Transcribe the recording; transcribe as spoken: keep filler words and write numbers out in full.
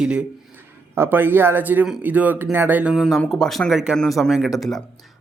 അപ്പോൾ ഈ അലച്ചിലും ഇതുമൊക്കെ ഇടയിലൊന്നും നമുക്ക് ഭക്ഷണം കഴിക്കാനൊന്നും സമയം കിട്ടത്തില്ല.